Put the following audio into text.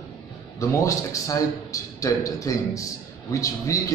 The most excited things which we